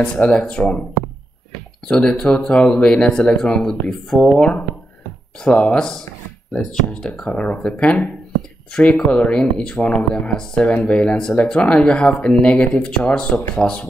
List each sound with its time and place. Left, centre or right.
0.1 s speech: centre
1.9 s speech: centre